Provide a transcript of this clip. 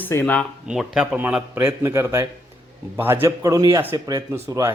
सेना मोठ्या प्रमाणात प्रयत्न करत आहे. भाजपकडूनही असे प्रयत्न सुरू आहेत.